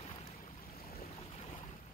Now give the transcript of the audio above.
(no speech)